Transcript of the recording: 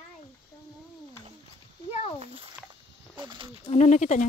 Yo. Ano nakita niyo?